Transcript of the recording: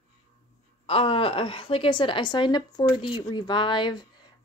Like I said, I signed up for the Revive.